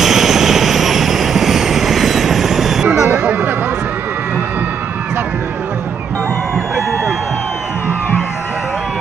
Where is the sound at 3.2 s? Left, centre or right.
Right.